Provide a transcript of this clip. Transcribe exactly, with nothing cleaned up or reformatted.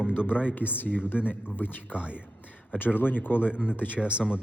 Добра, яке з цієї людини витікає. А джерело ніколи не тече само.